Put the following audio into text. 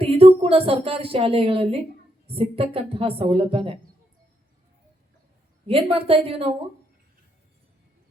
ಇದು ಕೂಡ ಸರ್ಕಾರಿ ಶಾಲೆಗಳಲ್ಲಿ ಸಿಗ್ತಕ್ಕಂತಹ ಸೌಲಭ್ಯನೇ. ಏನು ಮಾಡ್ತಾ ಇದೀವಿ ನಾವು?